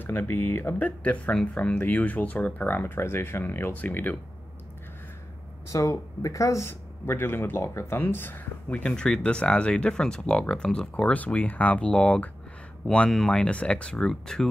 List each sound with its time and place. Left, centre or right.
0.0 s speech: left
5.7 s speech: left
6.7 s speech: left
8.0 s speech: left
8.8 s speech: centre